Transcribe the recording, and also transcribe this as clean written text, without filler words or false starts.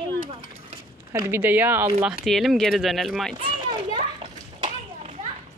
Hadi bir de ya Allah diyelim, geri dönelim haydi.